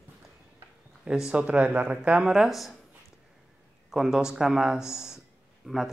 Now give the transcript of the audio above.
Es otra de las recámaras con dos camas.